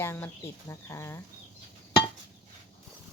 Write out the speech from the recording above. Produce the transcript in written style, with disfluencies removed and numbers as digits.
ยางมันติดนะคะ